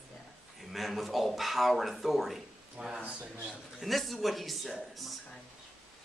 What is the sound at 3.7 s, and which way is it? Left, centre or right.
Speech, centre.